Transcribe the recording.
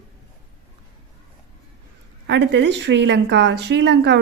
அடுத்தது ஸ்ரீலங்கா. ஸ்ரீலங்கா.